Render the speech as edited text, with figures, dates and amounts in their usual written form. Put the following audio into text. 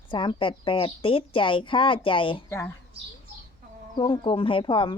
388 ติดใจค่าใจ จ้ะ วงกลมให้พร้อม